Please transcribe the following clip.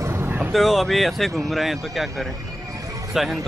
हम तो अभी ऐसे घूम रहे हैं तो क्या करें, सहन तो।